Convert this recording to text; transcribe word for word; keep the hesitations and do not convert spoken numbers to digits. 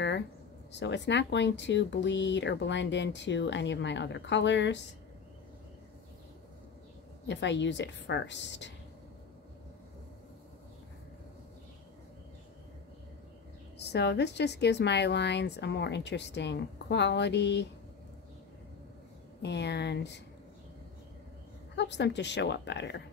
So it's not going to bleed or blend into any of my other colors if I use it first. So this just gives my lines a more interesting quality and helps them to show up better.